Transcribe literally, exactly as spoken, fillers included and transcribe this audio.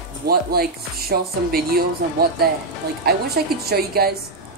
What, like, show some videos of what the, like, I wish I could show you guys.